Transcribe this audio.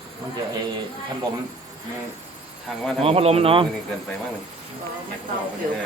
มันจะไอ้พัดลมมันทางว่า อ๋อพัดลมเนาะ เกินไปมากเลยอยากบอกมัน